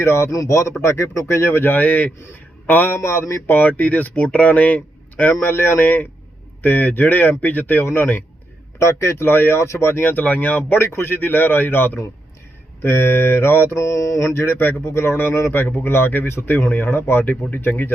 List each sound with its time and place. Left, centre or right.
0.0 s speech: left
0.3 s mantra: left
0.8 s speech: left
3.0 s speech: left
3.5 s speech: left
5.4 s speech: left
8.8 s speech: left
10.2 s speech: left
10.8 s speech: left
13.7 s mantra: left
14.3 s speech: left